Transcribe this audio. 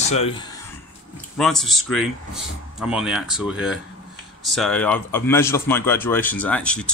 So, right of screen, I'm on the axle here. So I've measured off my graduations. I actually